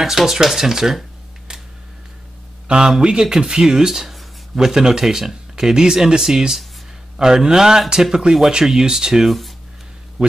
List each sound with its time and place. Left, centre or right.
0.0 s speech: centre
1.5 s a sound: centre
3.0 s speech: centre